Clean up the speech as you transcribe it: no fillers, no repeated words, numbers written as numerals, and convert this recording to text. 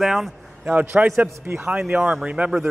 Down. Now triceps behind the arm. Remember,